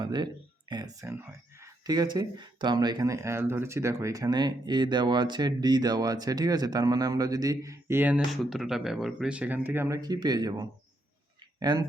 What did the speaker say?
আমাদের SN হয়, ঠিক আছে? তো আমরা এখানে এল ধরেছি। দেখো, এখানে এ দেওয়া আছে, ডি দেওয়া আছে, ঠিক আছে? তার মানে আমরা যদি এ এন এর সূত্রটা ব্যবহার করি, সেখান থেকে আমরা কি পেয়ে যাব? এন।